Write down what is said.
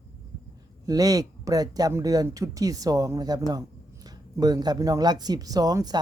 เลขประจำเดือนชุดที่ 2 นะครับพี่น้อง เบิ่งครับพี่น้องหลัก 10 2